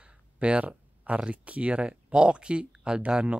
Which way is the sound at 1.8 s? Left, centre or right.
Centre.